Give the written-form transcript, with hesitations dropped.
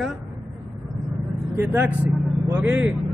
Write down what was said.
Και εντάξει, μπορεί.